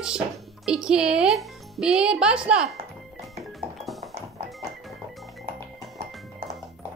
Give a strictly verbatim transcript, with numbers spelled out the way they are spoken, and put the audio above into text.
İki, bir, başla.